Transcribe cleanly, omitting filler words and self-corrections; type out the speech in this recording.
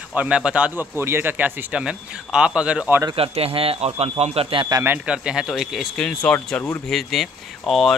और मैं बता दूं अब कोरियर का क्या सिस्टम है। आप अगर ऑर्डर करते हैं और कंफर्म करते हैं, पेमेंट करते हैं, तो एक स्क्रीनशॉट ज़रूर भेज दें। और।